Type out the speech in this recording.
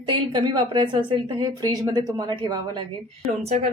तेल कमी वापरायचं असेल तर हे फ्रीजमध्ये तुम्हाला ठेवावं लागेल. लोणचं.